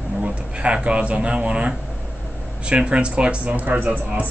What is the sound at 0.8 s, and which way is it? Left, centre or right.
Speech, right.